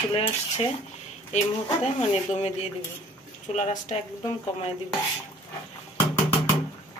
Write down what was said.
চলে আসছে এই মুহূর্তে, মানে দমে দিয়ে দিব। চুলা রাসটা একদম কমায় দিব।